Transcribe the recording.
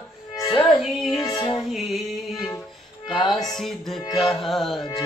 सही सही, कासिद कहा।